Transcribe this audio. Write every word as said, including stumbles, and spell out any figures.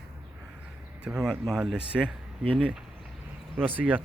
Tepe Mahallesi. Yeni burası yat.